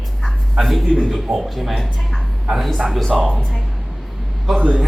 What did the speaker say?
ค่ะ อันนี้คือ 1.6 ใช่ไหม ใช่ค่ะ อันนี้ 3.2 ใช่ค่ะ ก็คือ